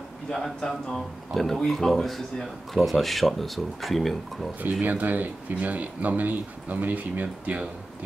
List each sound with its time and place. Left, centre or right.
0.3 s speech: centre
4.8 s speech: right